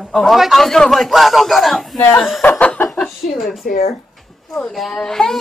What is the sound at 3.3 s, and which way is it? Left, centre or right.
Speech, centre.